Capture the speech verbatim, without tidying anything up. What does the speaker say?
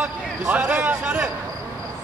Dışarı, dışarı.